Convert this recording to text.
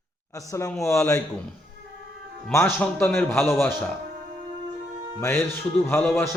আসসালামু আলাইকুম। মা সন্তানের ভালোবাসা, মায়ের শুধু ভালোবাসা।